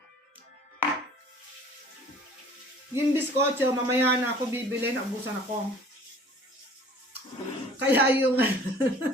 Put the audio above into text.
Yung bizcocho, mamaya na ako bibili, naubusan ako. Kaya yung